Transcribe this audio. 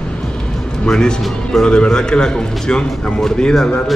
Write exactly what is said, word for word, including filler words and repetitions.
Buenísimo, pero de verdad que la confusión, la mordida, al darle